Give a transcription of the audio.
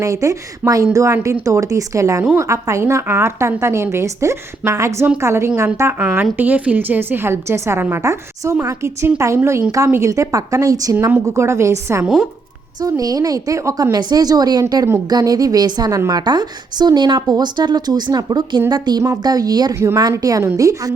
అయితే మా ఇందు ఆంటీని తోడు తీసుకెళ్ళాను. ఆ పైన ఆర్ట్ అంతా నేను వేస్తే మ్యాక్సిమం కలరింగ్ అంతా ఆంటీయే ఫిల్ చేసి హెల్ప్ చేశారనమాట. సో మాకు ఇచ్చిన టైంలో ఇంకా మిగిలితే పక్కన ఈ చిన్న ముగ్గు కూడా వేసాము. సో నేనైతే ఒక మెసేజ్ ఓరియంటెడ్ ముగ్గు అనేది వేశానమాట. సో నేను ఆ పోస్టర్లో చూసినప్పుడు కింద theme of the year humanity అని ఉంది.